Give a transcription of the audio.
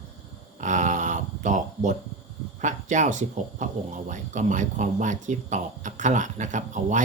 ตอกบท พระเจ้า 16 พระองค์เอาไว้ ก็หมายความว่าที่ตอกอักขระนะครับเอาไว้